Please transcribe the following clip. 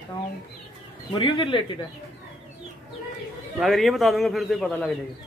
मुर्गियों के रिलेटेड है। मैं अगर ये बता दूंगा फिर तो पता लग जाएगा।